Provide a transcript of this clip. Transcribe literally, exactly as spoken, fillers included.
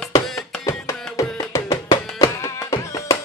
Taking away the pain.